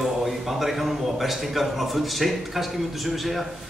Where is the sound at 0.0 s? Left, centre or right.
Centre.